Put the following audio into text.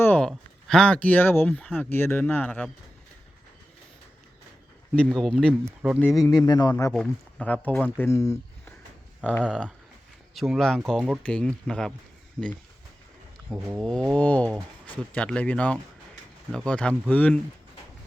ก็5เกียร์ครับผม5เกียร์เดินหน้านะครับ นิ่มครับผมนิ่มรถนี้วิ่งนิ่มแน่นอนครับผมนะครับ เพราะมันเป็น ช่วงล่างของรถเก๋งนะครับ นี่ โอ้โห สุดจัดเลยพี่น้อง แล้วก็ทำพื้น